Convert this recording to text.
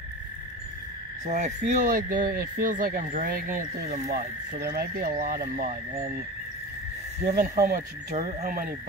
So I feel like it feels like I'm dragging it through the mud. So there might be a lot of mud, and given how much dirt, how many